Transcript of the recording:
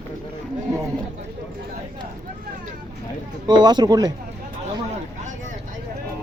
हो, वासरू कुठले?